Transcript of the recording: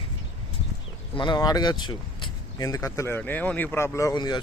మనం అడగచ్చు ఎందుకు వత్తలేరు, ఏమో నీ ప్రాబ్లం ఉంది.